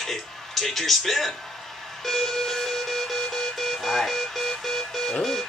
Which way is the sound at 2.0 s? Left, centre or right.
Centre.